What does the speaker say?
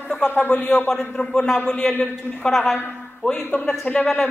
কথা বলিও, পরদ্রব্য না বলিয়া চুরি করা হয়। ওই তোমরা ছেলেবেলায়।